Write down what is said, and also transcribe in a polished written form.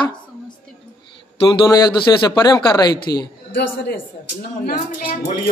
तुम दोनों एक दूसरे से प्रेम कर रही थी? दूसरे से। नाम।